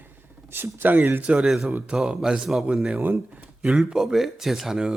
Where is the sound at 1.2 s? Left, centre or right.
Centre.